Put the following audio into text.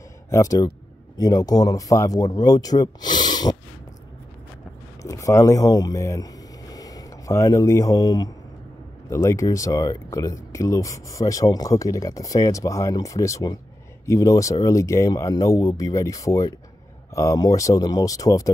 After, you know, going on a 5-1 road trip. Finally home, man. Finally home. The Lakers are going to get a little fresh home cooking. They got the fans behind them for this one. Even though it's an early game, I know we'll be ready for it. More so than most 12:30.